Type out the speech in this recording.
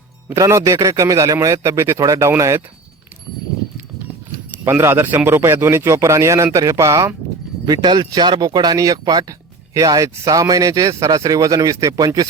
मित्रांनो, देखरेख कमी झाल्यामुळे तब्येती थोड्या डाऊन आहेत. 15,100 रुपये या दोन्हीची ऑफर. आणि यानंतर हे पहा, बिटल चार बोकड आणि एक पाट हे आहेत 6 महिन्याचे, सरासरी वजन 20 ते 25.